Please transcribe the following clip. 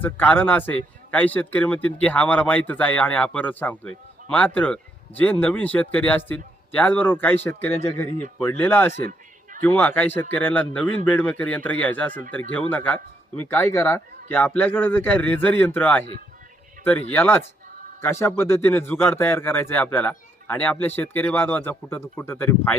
कारण असे, काही शेतकरी म्हणतील की हा मला माहीतच आहे आणि हा परत सांगतोय. मात्र जे नवीन शेतकरी असतील, त्याचबरोबर काही शेतकऱ्यांच्या घरी हे पडलेलं असेल किंवा काही शेतकऱ्यांना नवीन बेडमेकर यंत्र घ्यायचं असेल तर घेऊ नका. तुम्ही काय करा की आपल्याकडे जे काय रेझर यंत्र आहे तर यालाच कशा पद्धतीने जुगाड तयार करायचं आहे आपल्याला आणि आपल्या शेतकरी बांधवांचा कुठं कुठं तरी फायदा.